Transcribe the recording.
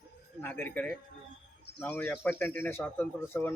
ನಾಗರಿಕರೇ, ನಾವು 78ನೇ ಸ್ವಾತಂತ್ರ್ಯೋತ್ಸವ.